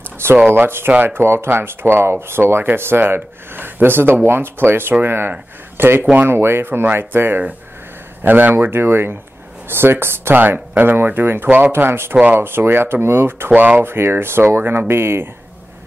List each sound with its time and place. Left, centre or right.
0.5 s speech: right
10.7 s speech: right